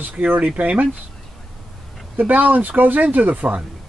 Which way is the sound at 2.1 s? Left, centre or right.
Right.